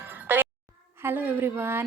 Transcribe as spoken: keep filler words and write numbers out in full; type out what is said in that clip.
Hello everyone.